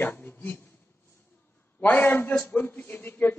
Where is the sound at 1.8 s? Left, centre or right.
Left.